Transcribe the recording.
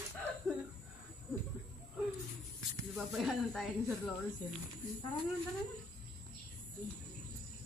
Napapayanan tayo ni Sir Lawrence eh. Tara na, tara na.